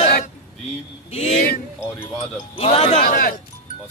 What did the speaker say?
दीन और इबादत।